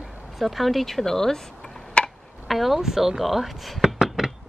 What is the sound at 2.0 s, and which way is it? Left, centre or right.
Tick-tock, left.